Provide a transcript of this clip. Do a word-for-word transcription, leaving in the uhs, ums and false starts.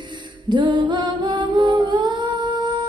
Do.